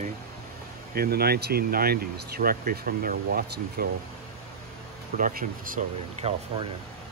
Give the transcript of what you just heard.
In the 1990s, directly from their Watsonville production facility in California.